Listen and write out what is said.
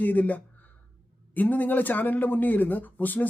ചെയ്തില്ല? ഇന്ന് നിങ്ങൾ ചാനലിന്റെ മുന്നിൽ ഇരുന്ന് മുസ്ലിം